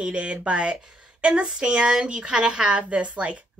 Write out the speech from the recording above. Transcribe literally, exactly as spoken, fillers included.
But in the stand, you kind of have this like